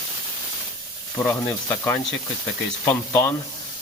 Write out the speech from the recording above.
Прогнив стаканчик, ось такий фонтан.